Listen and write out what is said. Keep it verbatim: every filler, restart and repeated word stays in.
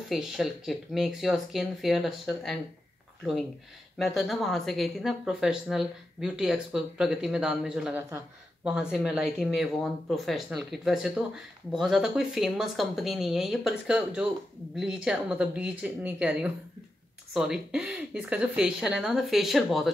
Facial kit makes your skin fair, lustre and glowing. मैं तो ना वहाँ से गई थी ना professional beauty expo Pragati Maidan में जो लगा था, वहाँ से मैं लाई थी मेवॉन प्रोफेशनल किट। वैसे तो बहुत ज़्यादा कोई फेमस कंपनी नहीं है ये, पर इसका जो ब्लीच है, मतलब ब्लीच नहीं कह रही हूँ सॉरी, इसका जो फेशियल है ना, मतलब फेशियल बहुत।